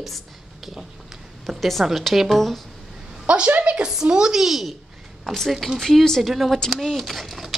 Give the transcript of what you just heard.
Okay, put this on the table. Or should I make a smoothie? I'm so confused. I don't know what to make.